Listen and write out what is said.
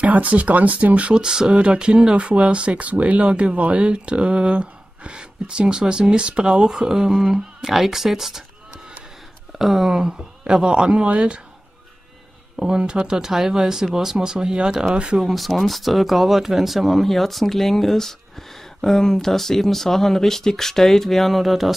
Er hat sich ganz dem Schutz der Kinder vor sexueller Gewalt beziehungsweise Missbrauch eingesetzt. Er war Anwalt und hat da teilweise, was man so hört, auch für umsonst gearbeitet, wenn es ihm am Herzen gelegen ist, dass eben Sachen richtig gestellt werden oder dass